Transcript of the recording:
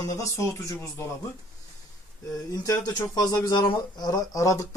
Da soğutucu buzdolabı. İnternette çok fazla biz aradık.